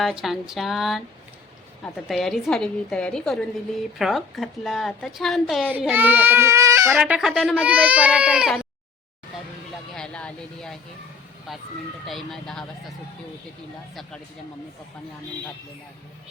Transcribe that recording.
छान छान. आता तयारी झाली, तयारी करून दिली, फ्रॉक घातला, आता छान तयारी झाली. आता मी पराठा खाताना माझी बाई पराठा चालू. आता रुहीला घ्यायला आलेली आहे. 5 मिनटं टाईम आहे, 10 वाजता सुट्टी होते तिला. सकाळी तिच्या मम्मी पप्पांनी आणून घातलेलं आहे.